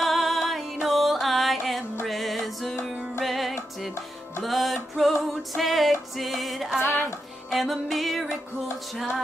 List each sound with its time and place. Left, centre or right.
0.0 s music: centre
6.8 s music: left
7.5 s music: centre